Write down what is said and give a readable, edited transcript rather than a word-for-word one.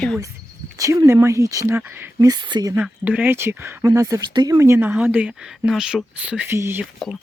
Ось, чим не магічна місцина. До речі, вона завжди мені нагадує нашу Софіївку.